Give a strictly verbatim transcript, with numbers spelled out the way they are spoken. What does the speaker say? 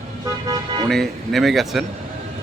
উনি নেমে গেছেন।